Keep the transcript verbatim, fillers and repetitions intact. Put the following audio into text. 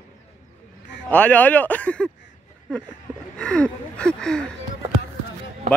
आ जाओ आ जाओ।